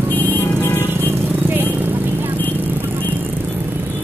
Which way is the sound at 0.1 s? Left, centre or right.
Left.